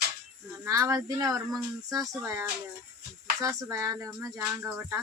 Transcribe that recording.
आणि आवाज दिल्यावर मग सासूबाई आल्या. सासूबाई आल्या माझ्या अंगावर.